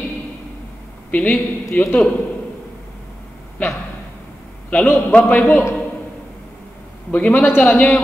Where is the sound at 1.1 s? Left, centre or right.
Left.